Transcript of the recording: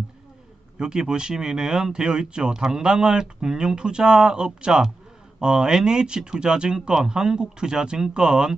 여기 보시면은 되어 있죠. 당당할 금융투자업자, NH투자증권, 한국투자증권,